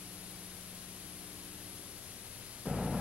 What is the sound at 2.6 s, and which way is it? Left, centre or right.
Static, centre.